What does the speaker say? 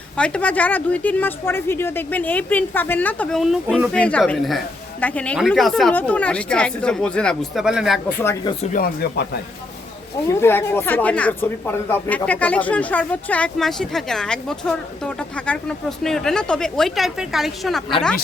হয়তোবা যারা 2-3 মাস পরে ভিডিও দেখবেন এই প্রিন্ট পাবেন না, তবে অন্য প্রিন্ট পেয়ে যাবেন। হ্যাঁ। দেখেন, এগুলো কিন্তু অনেকে আছে আপু, অনেকে নতুন আসছে একদম। আছে যে বোঝে না, বুঝতে পারলেন, এক বছর আগেকার ছবি আমাদের পাঠায়, কিন্তু এক বছর থাকে না। আগেকার ছবি পাঠালে তো আপনি কাপড়টা পাবেন একটা কালেকশন না। সর্বোচ্চ এক মাসই থাকে না, এক বছর তো ওটা থাকার কোনো প্রশ্নই ওঠে না। তবে ওই টাইপের কালেকশন আপনারা।